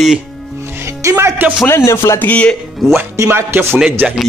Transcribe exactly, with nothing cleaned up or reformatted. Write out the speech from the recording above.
Ye, i m'a kɛ funɛ nɛnfilatigi ye wa, i m'a kɛ funɛ jahili.